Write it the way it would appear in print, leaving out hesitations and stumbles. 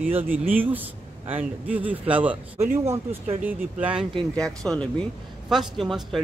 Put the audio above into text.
These are the leaves and these are the flowers. When you want to study the plant in taxonomy, first you must study